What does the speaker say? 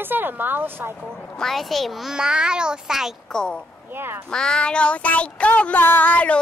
I said a motorcycle. I say motorcycle. Yeah. Motorcycle, motorcycle.